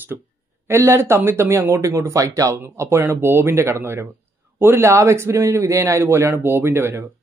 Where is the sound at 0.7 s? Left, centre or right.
Right.